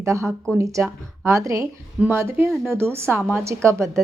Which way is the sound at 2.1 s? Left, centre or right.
Right.